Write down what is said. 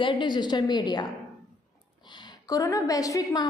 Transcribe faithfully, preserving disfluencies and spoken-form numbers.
News digital media. Corona वैश्विक।